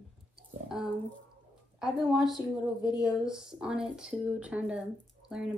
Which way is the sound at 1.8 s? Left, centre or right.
Centre.